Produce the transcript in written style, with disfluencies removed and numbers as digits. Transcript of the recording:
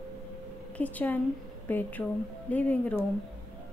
Kitchen, bedroom, living room.